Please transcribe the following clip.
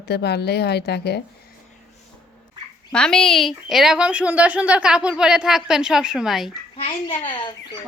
পারলেই হয় তাকে। মামি, এরকম সুন্দর সুন্দর কাপড় পরে থাকবেন সব সময়। ফাইন দেখা যাচ্ছে।